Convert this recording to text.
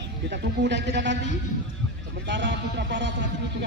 Kita tunggu dan kita nanti. Sementara Putra Barat saat ini juga.